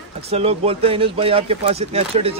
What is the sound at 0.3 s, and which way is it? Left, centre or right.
Speech, centre.